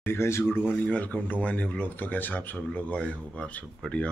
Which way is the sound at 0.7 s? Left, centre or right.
Left.